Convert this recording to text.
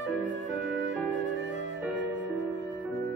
(no speech)